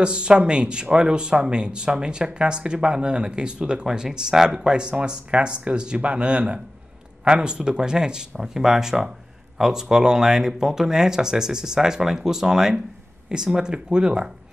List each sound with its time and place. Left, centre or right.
0.0 s speech: right